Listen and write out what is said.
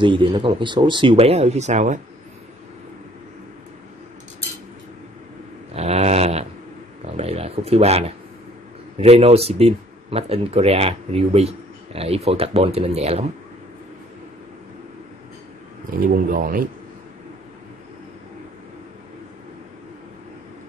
Thì nó có một cái số siêu bé ở phía sau á. Còn đây là khúc thứ ba nè, Reno Spin Made in Korea Ryobi, phôi carbon cho nên nhẹ lắm, nhẹ như bông gòn ấy.